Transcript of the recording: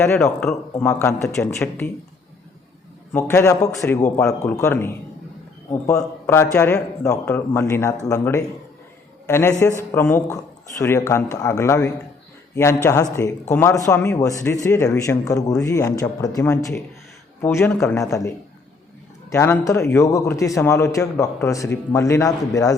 Doctor Umakant चनशेट्टी, मुख्याध्यापक Shri Gopal Kulkarni, उपप्राचार्य doctor Mallinath लंगडे, NSS प्रमुख सूर्यकांत आगलावे यांच्या हस्ते कुमारस्वामी व श्री श्री रविशंकर गुरुजी यांच्या प्रतिमांचे पूजन करण्यात आले. त्यानंतर योगकृती समालोचक डॉक्टर श्री मल्लीनाथ बिराज.